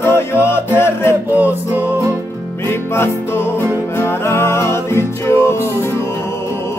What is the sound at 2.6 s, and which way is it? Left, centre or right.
Music, left.